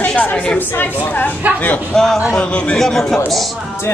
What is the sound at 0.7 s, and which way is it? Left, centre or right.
Speech, left.